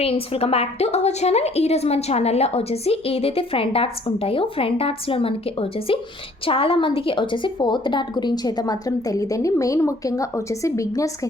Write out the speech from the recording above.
Friends, welcome back to our channel. ఈరోజు మన ఛానల్లో వచ్చేసి ఏదైతే ఫ్రంట్ డాట్స్ ఉంటాయో ఫ్రంట్ డాట్స్లో మనకి వచ్చేసి చాలా మందికి వచ్చేసి ఫోర్త్ డాట్ గురించి అయితే మాత్రం తెలియదండి. మెయిన్ ముఖ్యంగా వచ్చేసి బిగినర్స్కి.